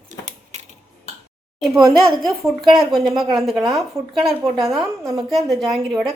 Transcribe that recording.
இப்போ வந்து அதுக்கு ஃபுட் கலர் கொஞ்சமாக கலந்துக்கலாம். ஃபுட் கலர் போட்டால் தான் நமக்கு அந்த ஜாங்கிரியோட